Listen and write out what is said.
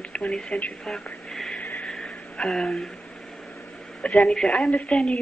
20th Century Fox. Zanuck said, I understand you